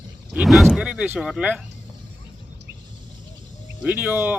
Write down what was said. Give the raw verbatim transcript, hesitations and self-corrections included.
એ touch કરી દેશો એટલે વિડીયો.